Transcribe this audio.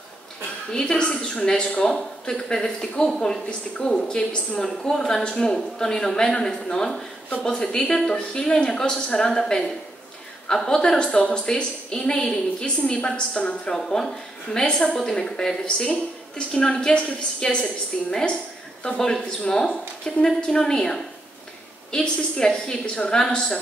Η ίδρυση της UNESCO, του εκπαιδευτικού, πολιτιστικού και επιστημονικού οργανισμού των Ηνωμένων Εθνών, τοποθετείται το 1945. Απότερος στόχος της είναι η ειρηνική συνύπαρξη των ανθρώπων μέσα από την εκπαίδευση, τις κοινωνικές και φυσικές επιστήμες, τον πολιτισμό και την επικοινωνία. Ύψιστη αρχή της οργάνωσης.